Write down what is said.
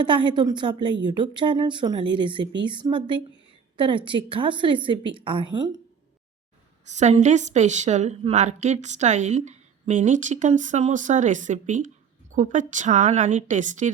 आहे तुमचं आपल्या यूट्यूब चॅनल सोनाली रेसिपीजमध्ये. तर आजची खास रेसिपी आहे Sunday special market style mini chicken samosa recipe. खूपच छान आणि टेस्टी.